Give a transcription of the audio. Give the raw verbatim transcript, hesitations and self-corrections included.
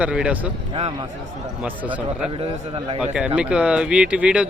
Sir videos మస్తు చూస్తుంటారా? Okay, మీకు వీటి వీడియో.